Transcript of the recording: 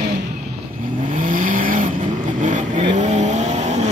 (no speech)